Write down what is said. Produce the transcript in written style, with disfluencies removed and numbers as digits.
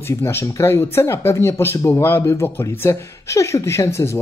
W naszym kraju cena pewnie poszybowałaby w okolice 6000 zł.